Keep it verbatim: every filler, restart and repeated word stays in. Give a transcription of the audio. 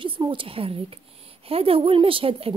جسم متحرك. هذا هو المشهد.